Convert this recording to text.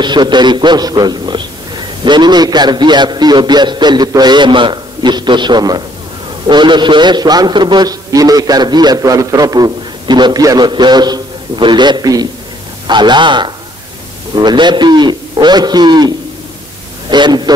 Εσωτερικός κόσμος. Δεν είναι η καρδία αυτή η οποία στέλνει το αίμα εις το σώμα. Όλος ο έσω άνθρωπος είναι η καρδία του ανθρώπου, την οποία ο Θεός βλέπει, αλλά βλέπει όχι εν το